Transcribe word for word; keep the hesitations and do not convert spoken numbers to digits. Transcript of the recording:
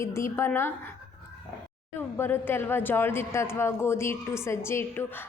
ದೀಪನ ಬರುತ್ತೆ ಅಲ್ವಾ, ಜೋಳದ ಹಿಟ್ಟು ಅಥವಾ ಗೋಧಿ ಹಿಟ್ಟು, ಸಜ್ಜೆ ಹಿಟ್ಟು.